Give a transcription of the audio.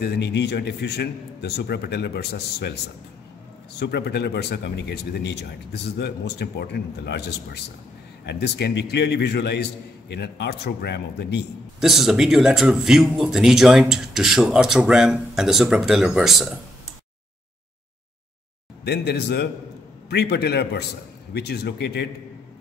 There's any knee joint effusion, the suprapatellar bursa swells up. Suprapatellar bursa communicates with the knee joint. This is the most important and the largest bursa. And this can be clearly visualized in an arthrogram of the knee. This is a mediolateral view of the knee joint to show arthrogram and the suprapatellar bursa. Then there is a prepatellar bursa, which is located